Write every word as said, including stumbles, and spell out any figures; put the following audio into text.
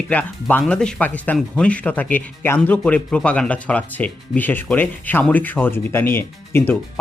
বাংলাদেশ পাকিস্তান ঘনিষ্ঠতাকে কেন্দ্র করে প্রোপাগান্ডা ছড়াচ্ছে, বিশেষ করে সামরিক সহযোগিতা নিয়ে। কিন্তু।